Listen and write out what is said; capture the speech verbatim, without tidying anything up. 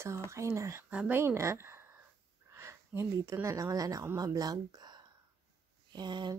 So, okay na. Bye-bye na. Hanggang dito na lang. Wala na akong ma-vlog. Yan.